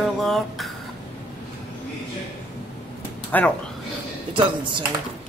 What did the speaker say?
Lock. I don't. It doesn't say.